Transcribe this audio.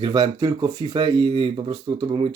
Grywałem tylko w FIFA i po prostu to był mój